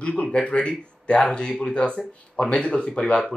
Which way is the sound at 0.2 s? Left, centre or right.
Left.